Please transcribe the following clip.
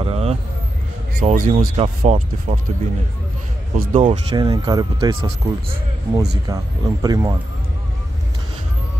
S-a auzit muzica foarte, foarte bine. Au fost două scene în care puteai să asculți muzica în primul an.